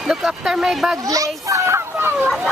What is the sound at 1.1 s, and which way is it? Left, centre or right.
Children playing, right.